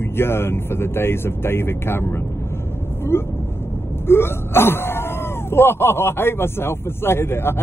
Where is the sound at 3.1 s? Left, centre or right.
Left.